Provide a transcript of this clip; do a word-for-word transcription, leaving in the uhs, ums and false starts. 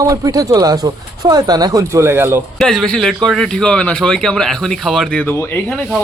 আমার পিঠে চলে আসো। শয়তান এখন চলে গেল। গাইস, বেশি লেট করাটা ঠিক হবে না, সবাইকে আমরা এখনই খাবার দিয়ে দেবো। এইখানে খাবার।